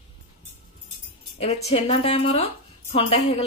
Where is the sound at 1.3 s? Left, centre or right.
Left.